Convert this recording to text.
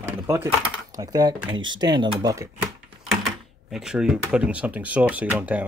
On the bucket, like that, and you stand on the bucket. Make sure you're putting something soft so you don't damage.